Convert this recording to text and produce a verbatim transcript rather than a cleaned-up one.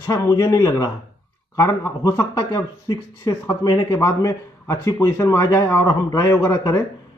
अच्छा मुझे नहीं लग रहा है। कारण हो सकता है कि अब सिक्स छः सात महीने के बाद में अच्छी पोजीशन में आ जाए और हम ड्राई वगैरह करें।